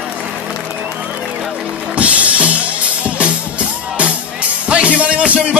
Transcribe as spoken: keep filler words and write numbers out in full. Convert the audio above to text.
Thank you very much, everybody.